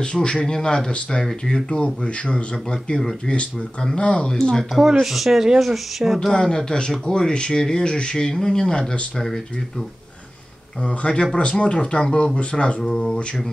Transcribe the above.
Слушай, не надо ставить в YouTube, еще заблокируют весь твой канал из-за того, колющие, режущие. Ну да, Наташа, колющие, режущие, ну не надо ставить в YouTube. Хотя просмотров там было бы сразу очень много.